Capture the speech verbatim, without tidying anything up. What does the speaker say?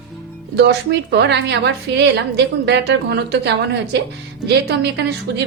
দশ মিনিট পর আমি আবার ফিরে এলাম। দেখুন ব্যাটারটার ঘনত্ব কেমন হয়েছে। যেহেতু আমি এখানে সুজি